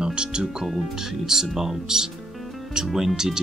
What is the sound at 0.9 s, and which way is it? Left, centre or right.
Speech, centre.